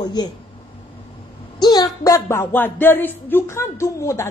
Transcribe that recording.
Here. Iran kpẹ gba wa, there is, you can't do more than.